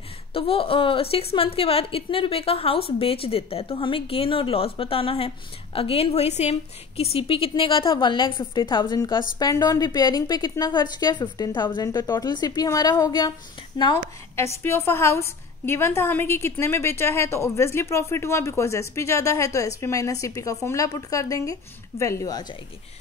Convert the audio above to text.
तो वो 6 मंथ के बाद इतने रुपए का हाउस बेच देता है, तो हमें गेन और लॉस बताना है। अगेन वही सेम कि सीपी कितने का था, 1,50,000 का। Spend on repairing पे कितना खर्च किया, 15,000, तो टोटल सीपी हमारा हो गया। Now SP of a house given था हमें कि कितने में बेचा है, तो ऑब्वियसली प्रॉफिट हुआ because SP ज्यादा है, तो SP minus CP का फॉर्मूला पुट कर देंगे, वैल्यू आ जाएगी।